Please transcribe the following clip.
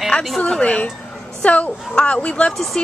Absolutely. So we'd love to see